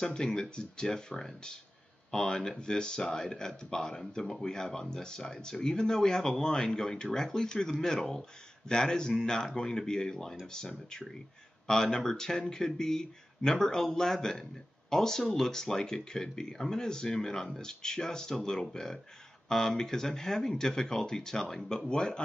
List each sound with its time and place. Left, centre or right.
0.0 s speech: centre